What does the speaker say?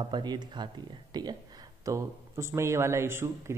पर ये दिखाती है, ठीक है। तो उसमें ये वाला इशू।